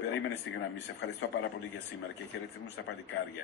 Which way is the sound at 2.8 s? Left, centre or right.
Left.